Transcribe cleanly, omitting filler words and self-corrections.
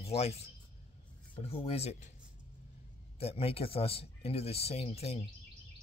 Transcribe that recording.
Life. But who is it that maketh us into the same thing?